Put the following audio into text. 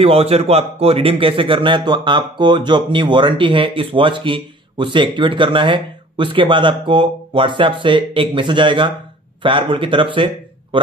Voucher को आपको redeem कैसे करना है, तो आपको जो अपनी वारंटी है इस वॉच की उससे एक्टिवेट करना है। उसके बाद आपको व्हाट्सएप से एक मैसेज आएगा फायरबोल्ट की तरफ से और।